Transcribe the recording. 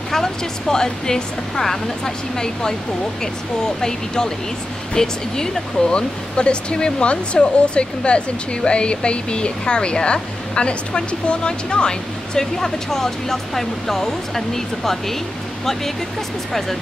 Callum's just spotted this pram, and it's actually made by Hawk. It's for baby dollies. It's a unicorn, but it's 2-in-1, so it also converts into a baby carrier, and it's $24.99. So if you have a child who loves playing with dolls and needs a buggy, might be a good Christmas present.